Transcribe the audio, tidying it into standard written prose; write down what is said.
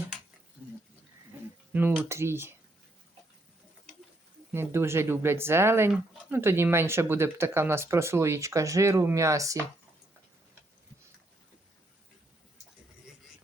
Нутрій. Не дуже люблять зелень. Ну, тоді менше буде така в нас прослоєчка жиру в м'ясі.